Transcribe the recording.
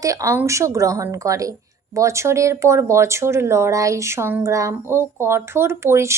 অংশগ্রহণ করে। বছরের পর বছর লড়াই, সংগ্রাম ও কঠোর।